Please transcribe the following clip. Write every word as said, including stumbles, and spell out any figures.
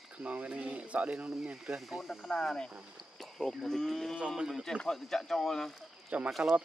ខ្នងវានឹងសក់នេះក្នុងមានគ្រឿង កូនទឹកខ្នានេះ រំមកតិចតិច មិនចេះផឹកទៅចាក់ចោលណា ចុះមកកាឡ។